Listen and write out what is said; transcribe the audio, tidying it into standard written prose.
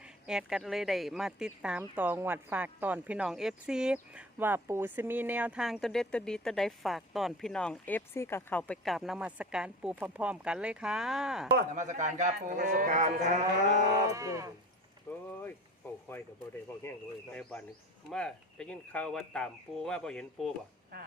แอดกันเลยได้มาติดตามต่องวดฝากตอนพี่น้อง FC ว่าปู่สิมีแนวทางตัวเด็ดตัวดีตัวใดฝากตอนพี่น้อง FC ก็เข้าไปกราบนมัสการปู่พร้อม ๆ กันเลยค่ะ นมัสการครับปู่ นมัสการครับ โอ้ยเป่าคอยกับบ่ได้เป่าแห้งกับบ่ได้ในบ้านนี่มาได้ยินข่าวว่าตามปูมาบ่เห็นปูบ่